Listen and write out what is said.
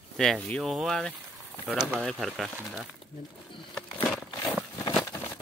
تے ہیگی اوہ آ تے تھوڑا بہتا ای فرق آ ہوندا۔